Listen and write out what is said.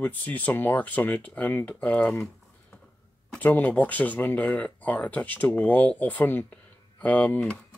Would see some marks on it, and terminal boxes, when they are attached to a wall, often